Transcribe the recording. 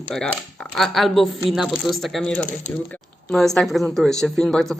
Albo Fina, bo to jest taka mniejsza figurka. No jest tak prezentuje się Finn, bardzo.